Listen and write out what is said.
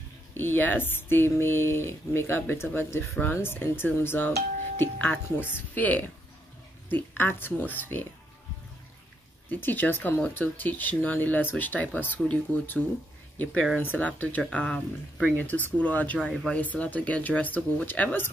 Yes, they may make a bit of a difference in terms of the atmosphere. The atmosphere. The teachers come out to teach nonetheless which type of school you go to. Your parents still have to bring you to school or a driver. You still have to get dressed to go whichever school.